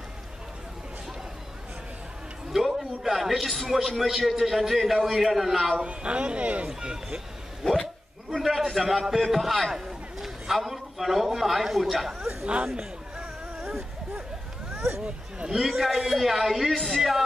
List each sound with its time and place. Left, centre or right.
2.5 s a man's voice: centre
5.9 s speech: right
6.8 s speech: right
8.3 s a sound: centre
9.0 s a man's voice: centre
12.4 s speech: right
15.0 s a sound: right
15.5 s a man's voice: centre